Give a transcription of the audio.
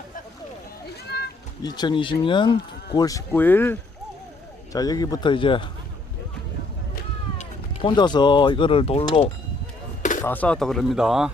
2020년 9월 19일. 자, 여기부터 이제 혼자서 이거를 돌로 다 쌓았다 그럽니다.